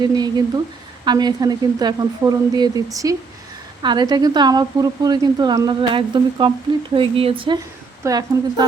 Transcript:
নিয়ে কিন্তু আমি এখানে কিন্তু এখন ফোড়ন দিয়ে দিচ্ছি। আর এটা কিন্তু আমার পুরোপুরি কিন্তু রান্নাটা একদমই কমপ্লিট হয়ে গিয়েছে। তো এখন কিন্তু।